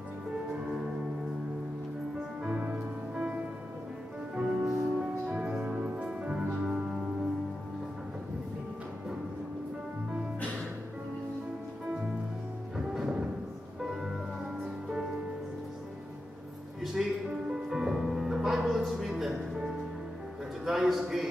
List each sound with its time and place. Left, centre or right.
2.4 s music: centre
4.4 s music: centre
5.2 s music: centre
6.5 s music: centre
12.7 s music: centre
14.6 s music: centre
16.8 s music: centre
20.6 s a sound: centre